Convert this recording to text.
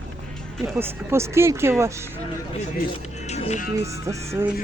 І по скільки ваш? 200 свині.